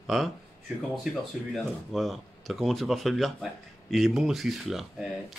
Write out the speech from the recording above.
Hein? Je vais commencer par celui-là. Voilà. T'as commencé par celui-là? Ouais. Il est bon aussi celui-là. Ouais.